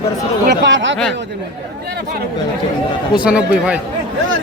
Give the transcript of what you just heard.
হ্যাঁ, 95 ভাই।